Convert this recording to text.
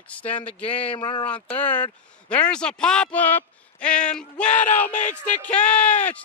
Extend the game, runner on third. There's a pop-up, and Wedow makes the catch.